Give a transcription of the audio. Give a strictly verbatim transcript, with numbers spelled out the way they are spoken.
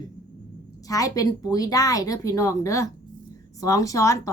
ใช้เป็นปุ๋ยได้เด้อพี่น้องเด้อ สองช้อนต่อ